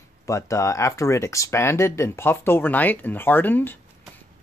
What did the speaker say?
But after it expanded and puffed overnight and hardened,